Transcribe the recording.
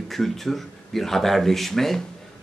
Kültür, bir haberleşme.